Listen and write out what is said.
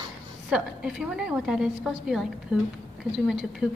So if you're wondering what that is, it's supposed to be like poop, because we went to poop.